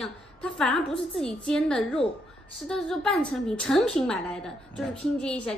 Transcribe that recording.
它反而不是自己煎的肉，是都是半成品、成品买来的，就是拼接一下。